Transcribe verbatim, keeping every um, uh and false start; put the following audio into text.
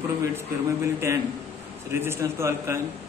Improve its permeability and resistance to alkaline.